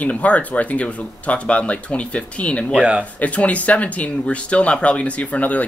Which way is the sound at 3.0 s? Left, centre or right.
Centre.